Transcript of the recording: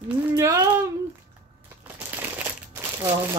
Yum! Oh my.